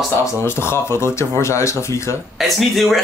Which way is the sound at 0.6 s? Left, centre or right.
Left.